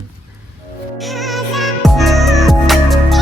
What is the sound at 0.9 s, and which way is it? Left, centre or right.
Music, centre.